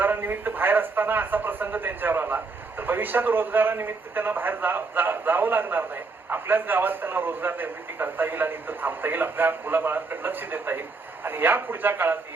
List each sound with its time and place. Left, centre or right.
0.0 s a man's voice: right